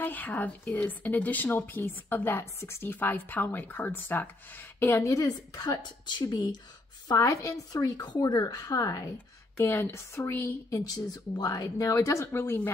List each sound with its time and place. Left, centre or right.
0.0 s a woman's voice: left
5.0 s speech: left
7.1 s a woman's voice: left
9.6 s speech: left
10.7 s speech: left
12.3 s speech: left